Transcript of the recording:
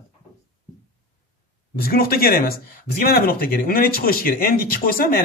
Bizga nuqta kerak emas. Bizga mana bu nuqta kerak. Unda necha qo'yish kerak? N ga 2 qo'ysam, ya'ni.